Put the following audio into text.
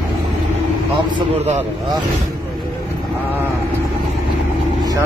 Hamısı buradadır, ha? Ha.